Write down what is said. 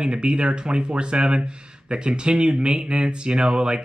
To be there 24/7, the continued maintenance, you know, like.